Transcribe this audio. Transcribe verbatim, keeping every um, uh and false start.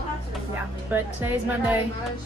Yeah, but today's Monday.